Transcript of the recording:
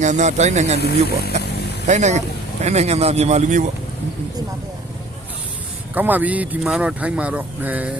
ငံသားထိုင်းနိုင်ငံလူမျိုးပေါ့ထိုင်းနိုင်ငံသားမြန်မာလူမျိုးပေါ့ ဒီမှာဗျာ။ ကောင်းပါပြီဒီမှာတော့ထိုင်းမှာတော့အဲ။